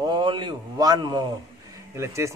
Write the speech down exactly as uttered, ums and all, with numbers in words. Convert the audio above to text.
Only one more. ఇలా చేసిన.